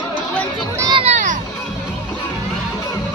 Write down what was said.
कुठे गेला?